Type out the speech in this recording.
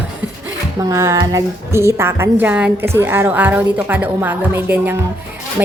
Mga nag-iitakan dyan kasi araw-araw dito kada umaga may ganyang.